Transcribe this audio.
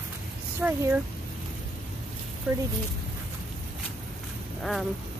It's right here. Pretty deep.